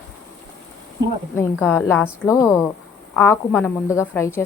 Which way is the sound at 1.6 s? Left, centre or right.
Centre.